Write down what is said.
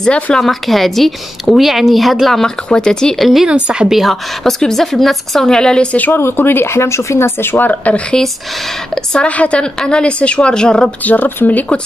بزاف la marque هادي، ويعني هاد la marque خواتاتي اللي ننصح بها، parce que بزاف البنات سقساوني على les séchoirs ويقولوا لي أحلام شوفي لنا سيشوار رخيص. صراحة أنا les séchoirs جربت ملي كنت.